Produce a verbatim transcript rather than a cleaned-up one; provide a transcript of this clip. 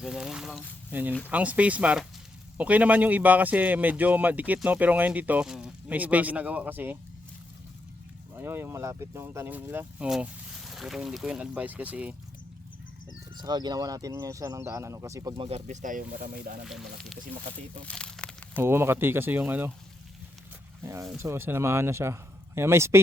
Ganyanin mo lang. Yan yun. Ang space, Mar, okay naman yung iba kasi medyo madikit, no? Pero ngayon dito, Mm. Yung iba May space. Ginagawa kasi, ayo, yung malapit yung tanim nila. Oo. Pero hindi ko yun advice kasi saka ginawa natin nga siya ng daan ano, kasi pag mag-harvest tayo, mara may daanan tayong malaki kasi makati ito. Oo, makati kasi yung ano. Ayan, so sinamahan na siya. Ayan, may space.